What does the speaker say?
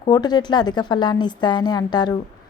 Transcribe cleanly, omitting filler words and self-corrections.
కోటి రెట్ల అధిక ఫలాన్ని ఇస్తాయని అంటారు.